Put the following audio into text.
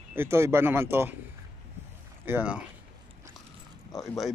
Ito iba naman to. Ayan oh. Oh, iba-iba.